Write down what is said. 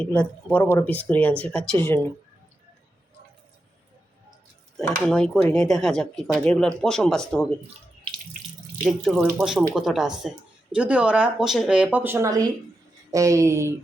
এগুলো বড় বড় পিস করে আনছে কাচ্চির জন্য। তো এখন ওই করি নাই, দেখা যাক কী করা যায়। এগুলোর পশম বাঁচতে হবে, দেখতে হবে পশম কতটা আছে। যদি ওরা প্রফেশনালি এই।